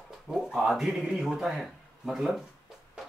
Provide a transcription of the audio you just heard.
वो आधी डिग्री होता है, मतलब।